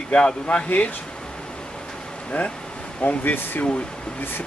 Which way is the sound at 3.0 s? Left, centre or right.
Left.